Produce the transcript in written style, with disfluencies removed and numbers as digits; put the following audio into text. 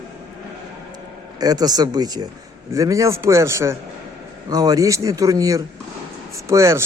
Это событие. Для меня вперше новорічний турнір, вперше.